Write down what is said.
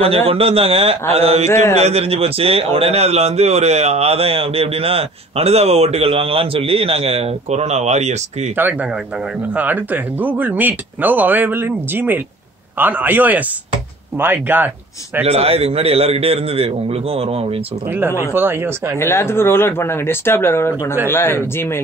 கொஞ்சம் கொண்டு வந்தாங்க, அதை விற்க முடியாது தெரிஞ்சு போச்சு. உடனே அதுல வந்து ஒரு ஆதாயம் அப்படி எப்படின்னா அனுதாப ஓட்டுகள் வாங்கலாம்னு சொல்லி நாங்க கொரோனா வாரியர்ஸ்க்கு. கரெக்ட் தான், கரெக்ட் தான், கரெக்ட் தான். அடுத்து Google Meet now available in Gmail on iOS. My God. இல்லடா, இதுக்கு முன்னாடி எல்லாருக்கிட்டே இருந்தது, உங்களுக்கும் வரும் அப்படின்னு சொல்றாங்க. இல்ல, இப்போதான் iOS எல்லாத்துக்கும் ரோல் அவுட் பண்ணாங்க, டெஸ்க்டாப்ல ரோல் அவுட் பண்ணாங்கல்ல ஜிமெயில்.